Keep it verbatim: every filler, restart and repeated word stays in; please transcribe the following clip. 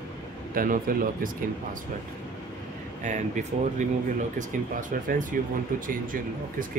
Turn off your lock screen password. And before remove your lock screen password friends, you want to change your lock screen.